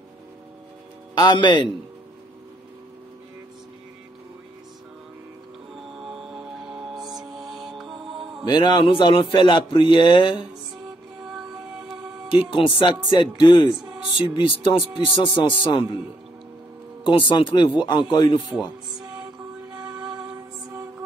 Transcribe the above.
Amen. Maintenant, nous allons faire la prière qui consacre ces deux substances puissantes ensemble. Concentrez-vous encore une fois.